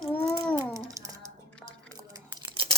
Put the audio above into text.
오.